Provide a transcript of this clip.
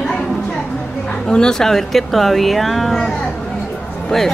Uno saber que todavía, pues,